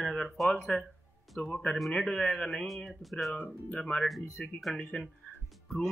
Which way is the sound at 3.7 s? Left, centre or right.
Centre.